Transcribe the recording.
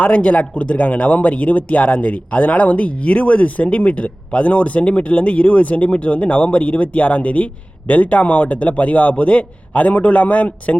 Orange alert கொடுத்துருக்காங்க November 26ஆம் தேதி. அதனால் வந்து 20 சென்டிமீட்டர், 11 சென்டிமீட்டர்லேருந்து 20 சென்டிமீட்டர் வந்து நவம்பர் 26ஆம் தேதி டெல்டா மாவட்டத்தில் பதிவாக போகுது. அது மட்டும் இல்லாமல்.